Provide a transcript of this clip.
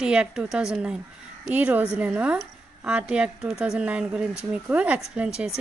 Act 2009. ఈరోజు నేను RT Act 2009 గురించి మీకు ఎక్స్ప్లెయిన్ చేసి.